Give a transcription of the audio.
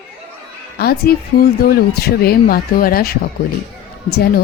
আজ এই ফুল দোল উৎসবে মাতোয়ারা সকলেই যেন।